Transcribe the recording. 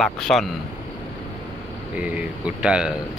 Klakson. Budal.